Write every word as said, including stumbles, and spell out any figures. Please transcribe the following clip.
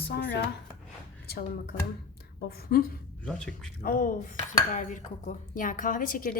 Sonra açalım bakalım. Of. Güzel çekmiş gibi. Of, süper bir koku. Yani kahve çekirdeği.